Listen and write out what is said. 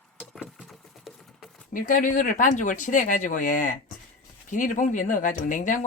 밀가루 이거를 반죽을 치대 가지고 예, 비닐 봉지에 넣어 가지고 냉장고.